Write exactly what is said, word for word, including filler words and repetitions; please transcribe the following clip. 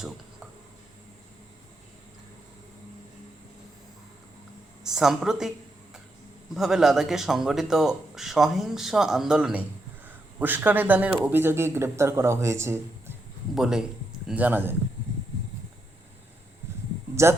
সাম্প্রতিকভাবে লাদাখে সংগঠিত সহিংস আন্দোলনে উস্কানি দানের অভিযোগে গ্রেপ্তার করা হয়েছে বলে জানা যায়।